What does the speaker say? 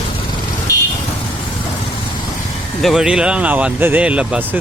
இந்த வழியிலலாம் நான் வந்ததே இல்லை. பஸ்ஸு.